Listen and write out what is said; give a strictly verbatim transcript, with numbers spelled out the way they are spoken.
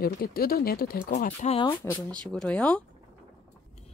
이렇게 뜯어내도 될 것 같아요. 이런 식으로요.